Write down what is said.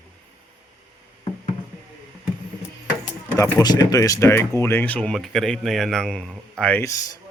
Tapos ito is direct cooling, so mag-create na yan ng ice.